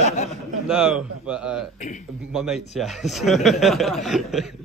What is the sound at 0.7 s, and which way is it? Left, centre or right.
Speech, centre.